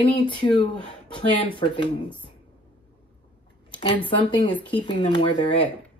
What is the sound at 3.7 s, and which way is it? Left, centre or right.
Speech, left.